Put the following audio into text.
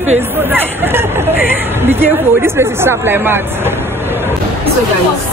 Face. Be careful, this place is sharp like mad. So guys,